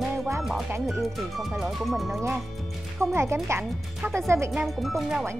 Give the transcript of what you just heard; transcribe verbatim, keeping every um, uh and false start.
Mê quá bỏ cả người yêu thì không phải lỗi của mình đâu nha. Không hề kém cạnh, hát tê xê Việt Nam cũng tung ra quảng